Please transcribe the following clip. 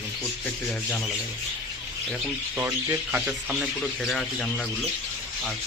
প্রত্যেকটা জানালা দেখো এরকম চট দিয়ে খাঁচার সামনে পুরো ঘেরা আছে জানালাগুলো। আর